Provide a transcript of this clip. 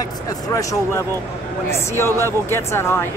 A threshold level, when the CO level gets that high,